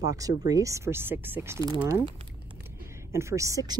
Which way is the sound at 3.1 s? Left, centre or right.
Centre.